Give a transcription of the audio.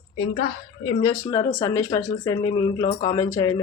ఇంకా ఏం చేస్తున్నారు? సండే స్పెషల్స్ ఏంటి మీ ఇంట్లో? కామెంట్ చేయండి.